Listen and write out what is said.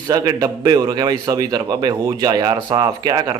के डब्बे हो रखे भाई सभी तरफ। अबे हो जा यार साफ, क्या कर।